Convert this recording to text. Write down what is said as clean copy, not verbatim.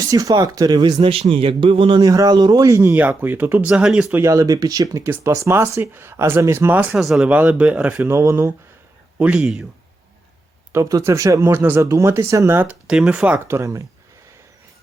Всі фактори визначні, якби воно не грало ролі ніякої, то тут взагалі стояли би підшипники з пластмаси, а замість масла заливали би рафіновану олію. Тобто це вже можна задуматися над тими факторами.